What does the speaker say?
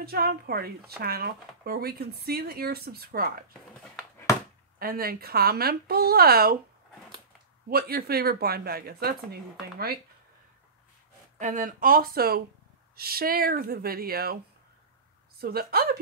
Pajama Party channel where we can see that you're subscribed. And then comment below what your favorite blind bag is. That's an easy thing, right? And then also share the video so that other